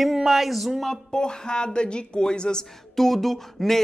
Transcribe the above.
E mais uma porrada de coisas, tudo nesse